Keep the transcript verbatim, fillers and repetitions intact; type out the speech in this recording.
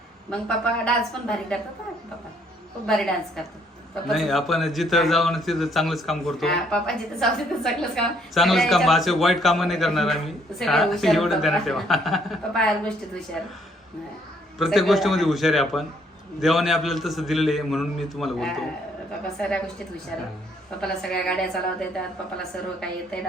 मग पप्पा डान्स पण भारी करतात हा, पप्पा खूप भारी डान्स करतात पप्पा. नाही, आपण जिथं जाऊ ना तिथं चांगलंच काम करतो. हा, पप्पा जिथं जाऊ तिथं चांगलंच काम. चांगलंच काम, असे वाईट कामं नाही करणार आम्ही. हा, सगळे हुशार पप्पा. एवढं ध्यानात ठेवा. पप्पा हर गोष्टीत हुशार हा. प्रत्येक गोष्टीमध्ये हुशार आहे आपण. देवाने आपल्याला तसं दिलेलं आहे म्हणून मी तुम्हाला बोलतो. हा, पप्पा सगळ्या गोष्टीत हुशार आहे. पप्पाला सगळ्या गाड्या चालवता येतात, पप्पाला सर्व काही येत.